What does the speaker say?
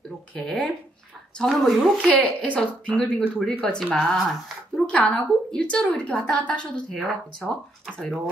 이렇게 저는 뭐 이렇게 해서 빙글빙글 돌릴 거지만 이렇게 안 하고 일자로 이렇게 왔다 갔다 하셔도 돼요. 그쵸? 그래서